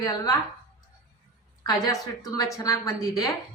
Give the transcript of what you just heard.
ಅಲ್ವಾ? ಖಾಜಾ ಸ್ವೀಟ್ ತುಂಬ ಚೆನ್ನಾಗಿ ಬಂದಿದೆ.